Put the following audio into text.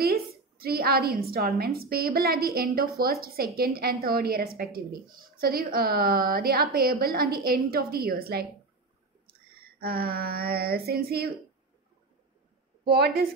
These three are the installments payable at the end of first, second and third year respectively. So they are payable on the end of the years. Like since he bought this